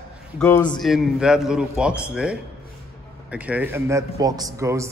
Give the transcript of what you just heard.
Goes in that little box there, okay, and that box goes